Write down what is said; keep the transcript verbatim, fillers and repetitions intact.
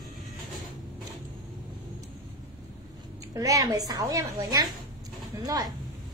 Loe là mười sáu nha mọi người nhá. Đúng rồi.